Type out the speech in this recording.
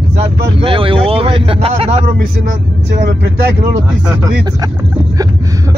Sad baš gledam Mili, kako ovaj nabro mi se će da me pretekne, ono ti si klic.